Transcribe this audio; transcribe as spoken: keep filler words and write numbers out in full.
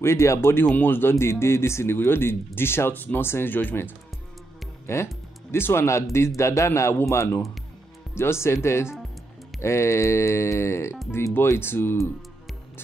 Wey their body hormones don dey dey this thing, they go just dey dish out nonsense judgment. Eh? This one na the dada na woman o, just sentence uh, the boy to.